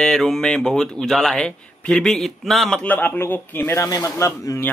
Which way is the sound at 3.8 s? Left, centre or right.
Left.